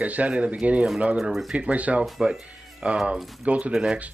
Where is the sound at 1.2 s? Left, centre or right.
Centre.